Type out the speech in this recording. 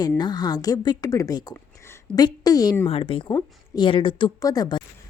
ಹಾಗೆ ಬಿಟ್ಟು ಬಿಡಬೇಕು. ಬಿಟ್ಟು ಏನು ಮಾಡಬೇಕು, ಎರಡು ತುಪ್ಪದ.